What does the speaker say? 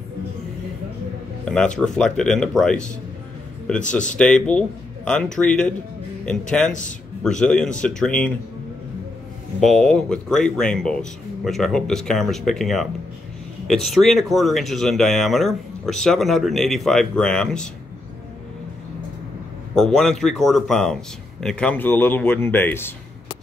And that's reflected in the price. But it's a stable, untreated, intense Brazilian citrine ball with great rainbows, which I hope this camera's picking up. It's 3¼ inches in diameter, or 785 grams, or 1¾ pounds. And it comes with a little wooden base.